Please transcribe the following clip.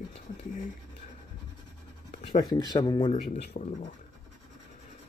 28. Expecting 7 winners in this part of the book.